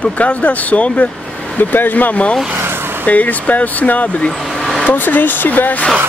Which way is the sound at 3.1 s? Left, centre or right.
Left.